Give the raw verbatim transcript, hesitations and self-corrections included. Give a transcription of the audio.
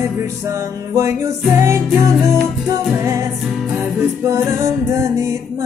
Favorite song. When you said you looked a mess, I whispered underneath my.